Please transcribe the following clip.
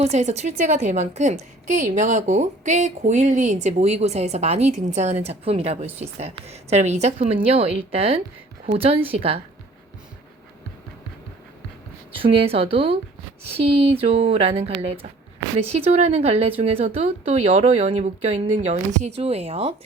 모의고사에서 출제가 될 만큼 꽤 유명하고 꽤 고1, 2 이제 모의고사에서 많이 등장하는 작품이라 볼 수 있어요. 자, 그러면 이 작품은요, 일단 고전시가 중에서도 시조라는 갈래죠. 근데 시조라는 갈래 중에서도 또 여러 연이 묶여있는 연시조예요.